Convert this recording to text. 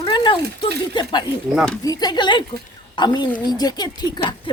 না উত্তর দিতে পারি না। দিতে গেলে আমি নিজেকে ঠিক রাখতে।